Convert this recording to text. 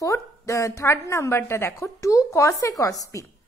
Third নাম্বারটা দেখো, 2 cos A cos B।